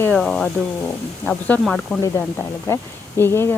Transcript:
ಅದು ಅಬ್ಸರ್ವ್ ಮಾಡ್ಕೊಂಡಿದ್ದೆ ಅಂತ ಹೇಳಿದ್ರೆ, ಹೇಗೆ.